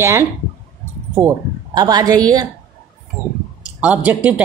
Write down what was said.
And 4। अब आ जाइए objective.